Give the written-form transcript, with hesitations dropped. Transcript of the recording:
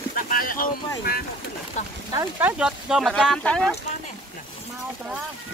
ដាក់បាយហូបហើយទៅយកមួយចានទៅមកទៅ។